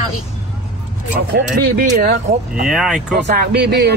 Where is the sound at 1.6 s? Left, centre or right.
Right.